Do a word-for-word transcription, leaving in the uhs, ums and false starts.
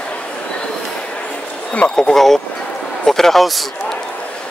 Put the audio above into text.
今ここがオ、オペラハウス。